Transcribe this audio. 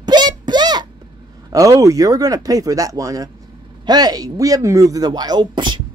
Beep, beep. Oh, you're gonna pay for that one. Hey, we haven't moved in a while. Psh.